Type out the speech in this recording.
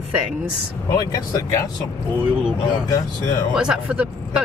Things. Well, I guess the gas or oil or gas. Gas, yeah. What is that for the boat?